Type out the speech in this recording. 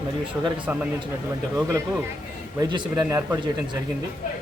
మరియు షుగర్కి సంబంధించినటువంటి రోగులకు వైద్య శిబిరాన్ని ఏర్పాటు చేయడం జరిగింది.